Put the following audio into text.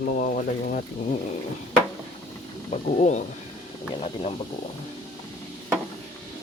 Mawawala yung ating bagoong. Lagyan natin ng bagoong.